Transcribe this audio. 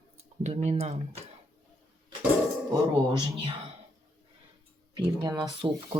Домінант. Порожня. Півня на супку.